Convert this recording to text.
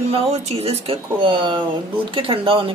मैं वो चीज़ इसके दूध के ठंडा होने।